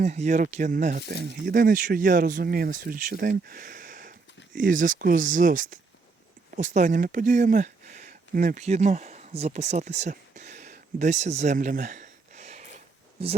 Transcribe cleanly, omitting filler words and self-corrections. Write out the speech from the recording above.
Є роки негативні. Єдине, що я розумію на сьогоднішній день, і в зв'язку з останніми подіями необхідно запасатися десь землями.